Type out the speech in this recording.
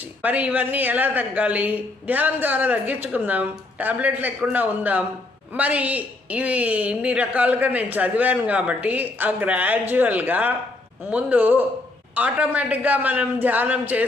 మరి ఇవన్నీ ఎలా తగ్గాలి? ధ్యానం ద్వారా తగ్గించుకుందాం, టాబ్లెట్ లేకుండా ఉందాం. మరి ఇవి ఇన్ని రకాలుగా నేను చదివాను కాబట్టి ఆ గ్రాడ్యువల్గా ముందు ఆటోమేటిక్గా మనం ధ్యానం.